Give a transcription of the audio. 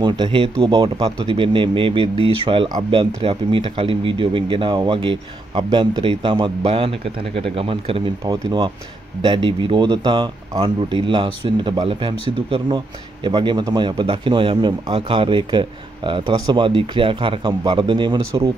හේතුව බවට පත්ව තිබෙන්නේ මේ වෙද්දී ඊශ්‍රායල් අභ්‍යන්තරය අපි මීට කලින් වීඩියෝවෙන් ගෙනාවා වගේ අභ්‍යන්තරය ඉතාමත් භයානක තැනකට ගමන් කරමින් පවතිනවා. දැඩි විරෝධතා ආණ්ඩුවට ඉල්ලා අස්වෙන්නට බලපෑම් සිදු කරනවා. ඒ වගේම තමයි අප දකිනවා යම් යම් ආකාරයක ත්‍රස්තවාදී ක්‍රියාකාරකම් වර්ධනය වන ස්වරූප.